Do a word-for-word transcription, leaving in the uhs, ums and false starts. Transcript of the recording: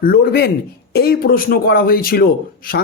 লড়বেন, এই প্রশ্ন করা হয়েছিল।